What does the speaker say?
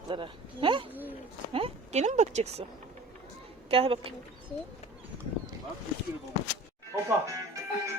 He? He? Gene mi bakacaksın? Gel bak. Hopa.